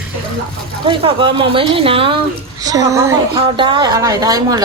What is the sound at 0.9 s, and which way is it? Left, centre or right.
Speech, centre.